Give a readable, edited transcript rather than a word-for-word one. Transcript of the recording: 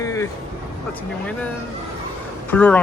같은 경우에는 블루랑.